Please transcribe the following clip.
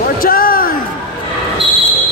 More time!